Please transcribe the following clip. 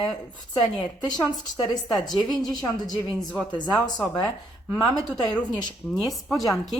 W cenie 1499 zł za osobę. Mamy tutaj również niespodzianki.